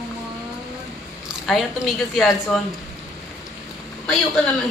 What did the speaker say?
Ayaw na tumigil si Hudson. Tumayo ka naman.